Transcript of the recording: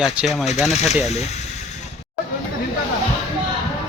आजच्या या मैदानासाठी आले.